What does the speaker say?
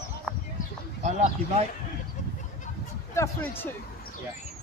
Unlucky, mate. Definitely two. Yeah.